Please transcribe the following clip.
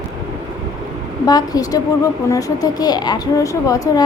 বা খ্রিস্টপূর্ব 1500 থেকে 1800 বছর।